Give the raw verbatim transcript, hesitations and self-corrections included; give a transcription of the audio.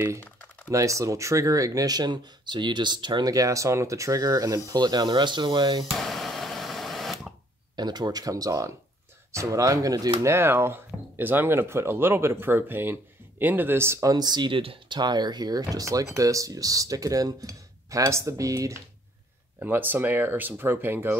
Nice little trigger ignition. So you just turn the gas on with the trigger and then pull it down the rest of the way, and the torch comes on. So what I'm gonna do now is I'm gonna put a little bit of propane into this unseated tire here, just like this. You just stick it in past the bead and let some air or some propane go.